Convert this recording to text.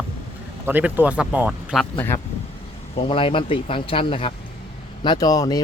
ตอนนี้เป็นตัว Sport Plus นะครับ พวงมาลัย multifunction นะครับ หน้าจอ